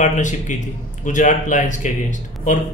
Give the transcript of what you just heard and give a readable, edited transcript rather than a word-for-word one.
Partnership की थी Gujarat Lions के अगेंस्ट। और